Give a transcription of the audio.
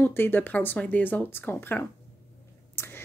De prendre soin des autres, tu comprends?